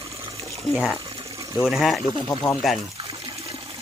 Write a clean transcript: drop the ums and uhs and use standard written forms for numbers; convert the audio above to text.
นี่ฮะ ดูนะฮะ ดูไปพร้อม ๆ กัน